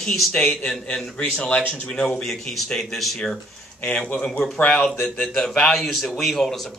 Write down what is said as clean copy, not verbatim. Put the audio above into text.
Key state in recent elections. We know will be a key state this year. And we're proud that the values that we hold as a